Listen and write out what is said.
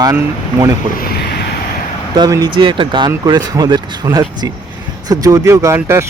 গান মনে পড়ে গেল। তো আমি নিজে একটা গান করে তোমাদেরকে শোনাচ্ছি। তো যদিও গানটা